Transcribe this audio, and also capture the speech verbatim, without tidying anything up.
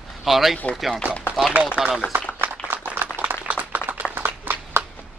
Հանրային խորհրդի անդամ, տարվա օտարալեզու։